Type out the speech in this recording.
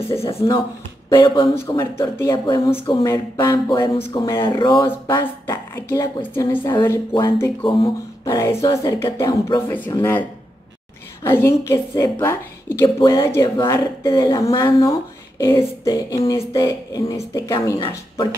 Esas no. Pero podemos comer tortilla, podemos comer pan, podemos comer arroz, pasta. Aquí la cuestión es saber cuánto y cómo. Para eso acércate a un profesional. Alguien que sepa y que pueda llevarte de la mano en este caminar. Porque